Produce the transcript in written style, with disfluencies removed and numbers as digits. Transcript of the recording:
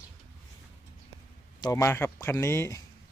ต่อมาครับคันนี้